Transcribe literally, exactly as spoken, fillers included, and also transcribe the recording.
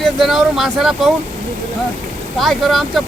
जनावर माणसाला पाहून हं, काय करू आमच्या.